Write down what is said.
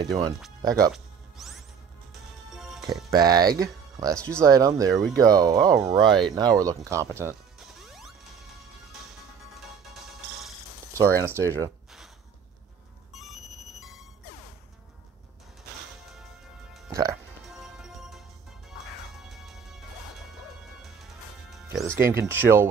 Doing? Back up. Okay, bag. Last use item. There we go. All right, now we're looking competent. Sorry, Anastasia. Okay. Okay, this game can chill.